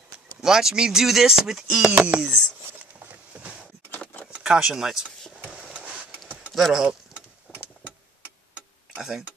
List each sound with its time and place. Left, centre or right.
0.4 s speech: centre
2.0 s speech: right
3.0 s a sound: right
4.4 s speech: centre
5.7 s printer: right
6.5 s speech: centre
7.5 s vehicle: right